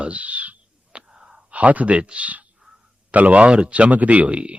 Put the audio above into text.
ہتھ دے چ تلوار چمکدی ہوئی۔